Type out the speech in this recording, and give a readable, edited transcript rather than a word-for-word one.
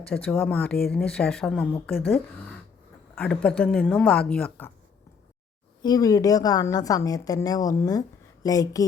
പച്ചച്ചുവ മാറിയതിന് ശേഷം നമുക്കിത് അടുപ്പത്തു നിന്നും വാങ്ങി വെക്കാം. ഈ വീഡിയോ കാണുന്ന സമയത്ത് തന്നെ ഒന്ന് ലൈക്ക്.